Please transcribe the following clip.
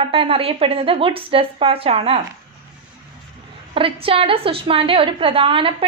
എന്നറിയപ്പെടുന്നത് Woods dispatch ആണ്. Richard സുഷ്മാന്റെ ഒരു പ്രധാനപ്പെട്ട